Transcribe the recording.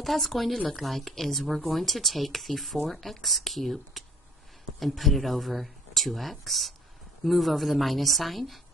What that's going to look like is we're going to take the 4x cubed and put it over 2x, move over the minus sign.